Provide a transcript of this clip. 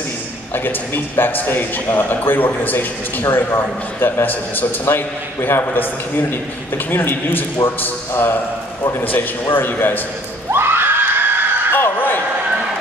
I get to meet backstage a great organization who's carrying on that message. And so tonight we have with us the Community MusicWorks organization. Where are you guys? All right.